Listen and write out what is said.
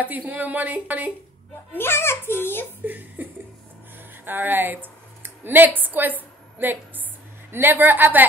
Thief mommy money? Money? Mi a nuh thief. All right. Next question. Next. Never have I